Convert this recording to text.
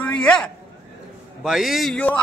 है। भाई यो।